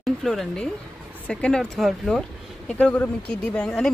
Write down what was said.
Floor అండి, second or third floor. ఇక్కడ కూడా మీకు కిడ్డీ బ్యాంక్ అంటే.